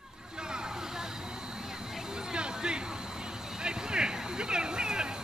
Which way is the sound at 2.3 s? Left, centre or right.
Right.